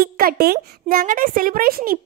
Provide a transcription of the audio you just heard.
Cutting. ഞങ്ങളുടെ celebration.